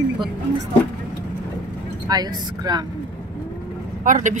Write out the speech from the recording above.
Ayush Gram. Oro de.